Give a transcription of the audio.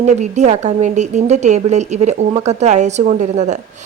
നിന്നെ വിഡ്ഢിയാക്കാൻ വേണ്ടി നിന്റെ ടേബിളിൽ ഇവർ ഊമക്കത്ത് അയച്ചുകൊണ്ടിരുന്നത്.